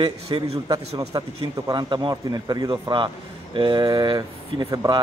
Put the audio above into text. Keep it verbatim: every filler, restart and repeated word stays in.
Se i risultati sono stati centoquaranta morti nel periodo fra eh, fine febbraio.